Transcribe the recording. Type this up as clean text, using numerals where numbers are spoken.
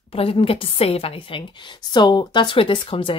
But I didn't get to save anything. So that's where this comes in.